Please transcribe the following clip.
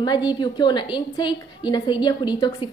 Maji hivi ukiwa una intake inasaidia kudetoxify.